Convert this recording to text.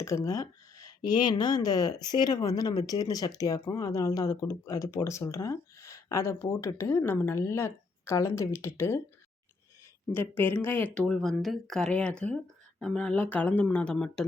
எடுத்துக்கோங்க. ஏன்னா அந்த சீரகம் வந்து நம்ம ஜீரண சக்தியாக்கும். அதனால தான் அது போட சொல்கிறேன். அதை போட்டுட்டு நம்ம நல்லா கலந்து விட்டுட்டு, இந்த பெருங்காயத்தூள் வந்து கரையாது. நம்ம நல்லா கலந்தோம்னா அதை மட்டும்.